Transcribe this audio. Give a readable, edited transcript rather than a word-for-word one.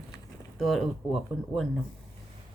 ตัวอวบๆอ้วนๆเนาะ